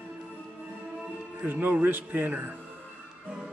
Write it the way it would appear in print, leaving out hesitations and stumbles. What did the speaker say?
There's no wrist pin or